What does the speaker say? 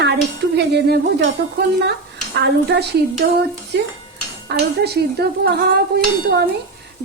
আর একটু ভেজে নেব যতক্ষণ না আলুটা সিদ্ধ হচ্ছে। আলুটা সিদ্ধ হওয়া পর্যন্ত আমি।